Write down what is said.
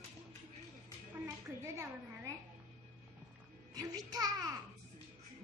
こんなくずでも食べたい。